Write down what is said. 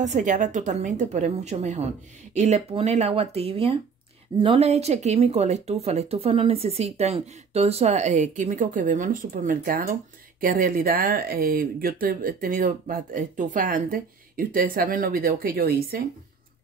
Sellada totalmente, pero es mucho mejor. Y le pone el agua tibia. No le eche químico a la estufa. La estufa no necesitan todos esos químicos que vemos en los supermercados, que en realidad yo he tenido estufa antes y ustedes saben los videos que yo hice.